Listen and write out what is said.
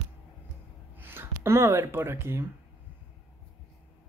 Vamos a ver por aquí.